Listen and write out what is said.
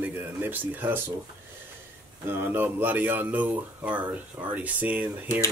Nigga Nipsey Hussle. I know a lot of y'all know or already seeing, hearing.